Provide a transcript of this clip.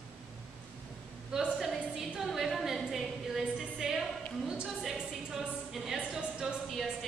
Los felicito nuevamente y les deseo muchos éxitos en estos 2 días de